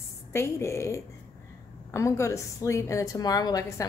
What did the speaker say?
Stated, I'm gonna go to sleep, and then tomorrow, like I said,